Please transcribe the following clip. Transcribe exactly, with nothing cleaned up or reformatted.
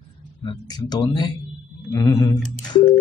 Khiêm tốn đấy.